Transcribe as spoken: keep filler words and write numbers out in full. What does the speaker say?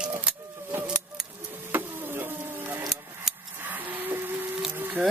Okay.